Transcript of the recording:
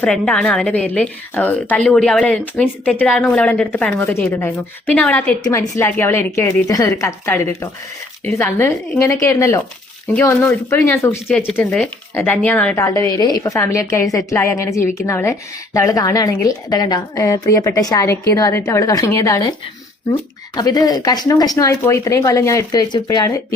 ഫ്രണ്ടാണ് അവന്റെ പേരിൽ തല്ലുകൂടി അവള് മീൻസ് തെറ്റിദ്ധാരണ മൂലം അവൾ എന്റെ അടുത്ത് പിണങ്ങൊക്കെ ചെയ്തിട്ടുണ്ടായിരുന്നു. പിന്നെ അവൾ ആ തെറ്റ് മനസ്സിലാക്കി അവൾ എനിക്ക് എഴുതിയിട്ടുള്ള ഒരു കത്താണ് ഇത് കേട്ടോ. മീൻസ് അന്ന് ഇങ്ങനെയൊക്കെ ആയിരുന്നല്ലോ. എനിക്ക് തോന്നുന്നു ഇപ്പോഴും ഞാൻ സൂക്ഷിച്ച് വെച്ചിട്ടുണ്ട്. ധന്യ എന്നാണ് കേട്ടോ ആളുടെ പേര്. ഇപ്പൊ ഫാമിലിയൊക്കെ ആയി സെറ്റിലായി അങ്ങനെ ജീവിക്കുന്ന അവള്. അവള് കാണുകയാണെങ്കിൽ ഇതാ കണ്ട, പ്രിയപ്പെട്ട ഷാനക്ക് എന്ന് പറഞ്ഞിട്ട് അവള് തുടങ്ങിയതാണ്. അപ്പൊ ഇത് കഷ്ണം കഷ്ണമായി പോയി. ഇത്രയും കൊല്ലം ഞാൻ എടുത്തു വെച്ചപ്പോഴാണ്.